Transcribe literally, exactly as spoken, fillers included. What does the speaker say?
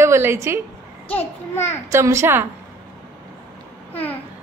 बोलायची? चष्मा. चमचा. हा.